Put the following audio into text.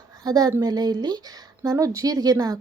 ಅದಾದಮೇಲೆ ಇಲ್ಲಿ ನಾನು ಜೀರಿಗೆನ.